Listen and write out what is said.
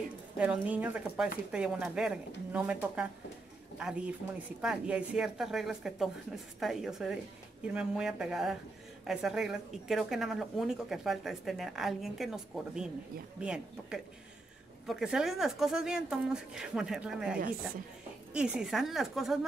De los niños, de que pueda decir te llevo un albergue. No me toca a DIF municipal. Y hay ciertas reglas que todo eso está ahí. Yo soy de irme muy apegada a esas reglas. Y creo que nada más lo único que falta es tener a alguien que nos coordine bien. Porque si salen las cosas bien, todo el mundo se quiere poner la medallita. Y si salen las cosas mal,